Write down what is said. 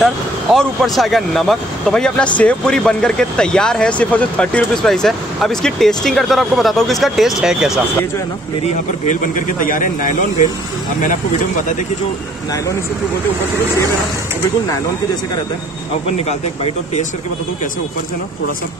और ऊपर से आ गया नमक। तो भाई अपना सेव पूरी बन करके तैयार है, सिर्फ और सिर्फ 30 रुपीज़ प्राइस है। अब इसकी टेस्टिंग करते और आपको बताता हूँ कि इसका टेस्ट है कैसा। ये जो है ना मेरी यहाँ पर भेल बन करके तैयार है, नायलॉन भेल। अब मैंने आपको वीडियो में बता दिया कि जो नायलॉन इसको क्यों बोलते हैं, ऊपर से जो सेव है ना वो बिल्कुल नायलॉन के जैसे का रहता है। अब अपन निकालते हैं एक बाइट और टेस्ट करके बताता हूँ कैसे ऊपर से ना थोड़ा सा।